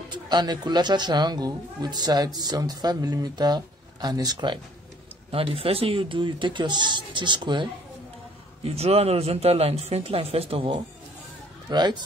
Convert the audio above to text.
An equilateral triangle with side 75 mm and a scribe. Now the first thing you do, you take your Tsquare, you draw an horizontal line, faint line first of all, right?